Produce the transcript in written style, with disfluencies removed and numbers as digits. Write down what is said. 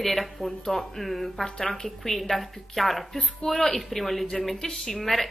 Vedere appunto, partono anche qui dal più chiaro al più scuro. Il primo è leggermente shimmer.